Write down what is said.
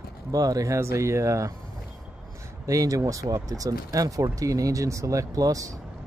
But it has a the engine was swapped. It's an N14 engine, Select Plus.